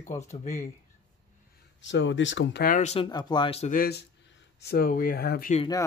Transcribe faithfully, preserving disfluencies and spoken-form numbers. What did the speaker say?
Equals to B. So this comparison applies to this. So we have here now.